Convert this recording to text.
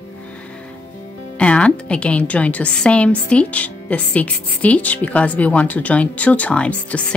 And again join to same stitch, the sixth stitch, because we want to join two times to